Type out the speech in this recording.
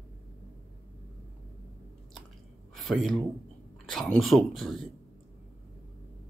肥禄长寿之意。